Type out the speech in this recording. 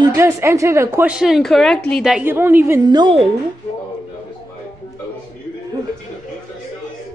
You just answered a question correctly that you don't even know. Oh no, his mic. Oh, he's muted.